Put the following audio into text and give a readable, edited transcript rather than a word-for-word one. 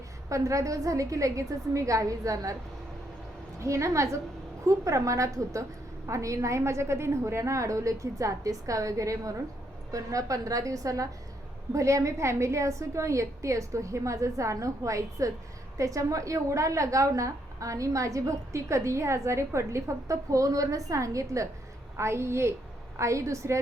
15 दिवस झाले की लगेचच मी गावी जाणार, हे ना माझं खूप प्रमाणात होतं. आणि नाही माझ्या कधी नवऱ्यानं अडवलं की जातेस का वगैरे म्हणून, पण 15 दिवसाला भले आम्ही फॅमिली असो किंवा एकटी असतो, हे माझं जाणं व्हायचंच. त्याच्यामुळे एवढा लगाव ना. आणि माझी भक्ती कधीही आजारी पडली, फक्त फोनवरनं सांगितलं, आई ये, आई दुसऱ्या.